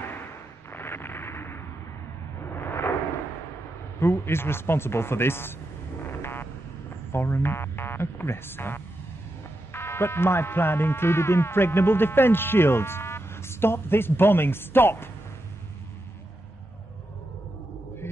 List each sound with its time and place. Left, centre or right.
0.7 s a sound: left
4.0 s speech: left
7.1 s speech: left